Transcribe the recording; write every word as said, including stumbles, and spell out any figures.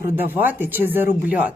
Продавати чи заробляти.